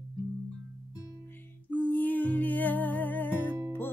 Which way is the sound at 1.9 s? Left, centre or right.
Left.